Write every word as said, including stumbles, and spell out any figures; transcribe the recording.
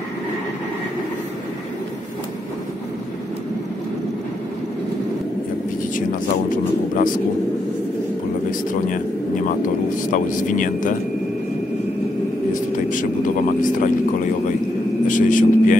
Jak widzicie na załączonym obrazku, po lewej stronie nie ma torów, zostały zwinięte. Jest tutaj przebudowa magistrali kolejowej E sześćdziesiąt pięć.